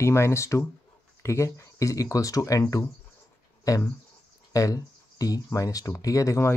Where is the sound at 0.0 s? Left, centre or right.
Left.